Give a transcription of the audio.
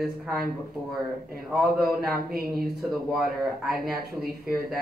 This kind before, and although not being used to the water, I naturally feared that.